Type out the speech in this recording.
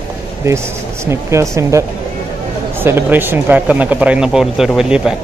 This സ്നിക്കേഴ്സിന്റെ celebration pack എന്നൊക്കെ പറയുന്ന പോലത്തെ ഒരു വലിയ പാക്ക്.